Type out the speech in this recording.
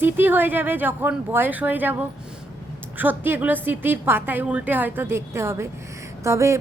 স্মৃতি হয়ে যাবে যখন বয়স হয়ে যাব, সত্যি এগুলো স্মৃতির পাতায় উল্টে হয়তো দেখতে হবে। তবে।